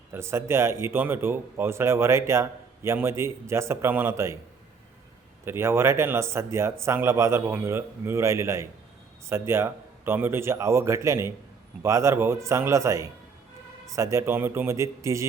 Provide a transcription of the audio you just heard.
तर सध्या ही टोमॅटो पावसाळ्या व्हरायट्या यामध्ये जास्त प्रमाणात आहे. तर ह्या व्हरायट्यांना सध्या चांगला बाजारभाव मिळू राहिलेला आहे. सध्या टोमॅटोची आवक घटल्याने बाजारभाव चांगलाच आहे. सध्या टोमॅटोमध्ये तेजी.